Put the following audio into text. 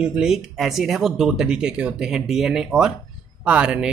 Nucleic acid है वो दो तरीके के होते हैं, डीएनए और आरएनए।